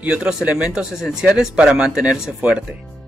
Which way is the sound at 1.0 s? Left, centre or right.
Centre.